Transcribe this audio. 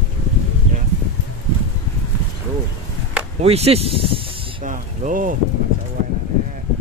Ya. Loh. Wisis. Kita loh, Masya Allah.